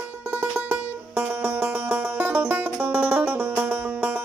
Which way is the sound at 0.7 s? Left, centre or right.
Right.